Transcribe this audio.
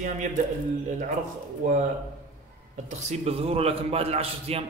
أيام يبدأ العرق والتخصيب بالظهور، ولكن بعد ال10 أيام.